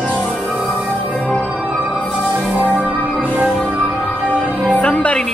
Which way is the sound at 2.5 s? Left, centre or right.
Right.